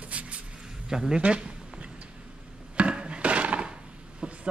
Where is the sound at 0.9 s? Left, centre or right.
Right.